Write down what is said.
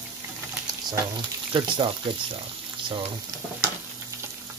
So good stuff, good stuff. So.